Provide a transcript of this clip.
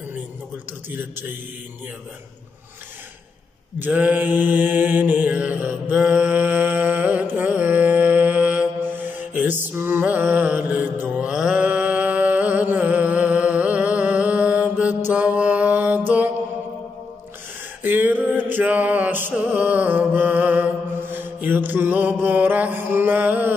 آمين. نقول ترتيلة جايين يا أبانا. جايين يا أبانا، اسمع لدعانا، بتواضع يرجع شعبك يطلب رحمة.